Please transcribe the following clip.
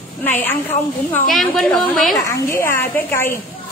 Này ăn không cũng ngon. Trang Vinh Hương Miếng. Là ăn với trái cây.